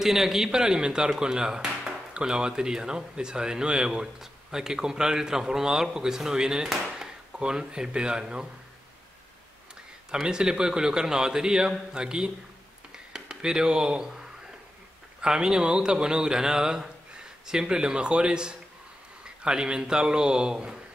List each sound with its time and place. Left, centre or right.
0.0 s speech: centre
10.1 s speech: centre
12.9 s a sound: centre
15.2 s speech: centre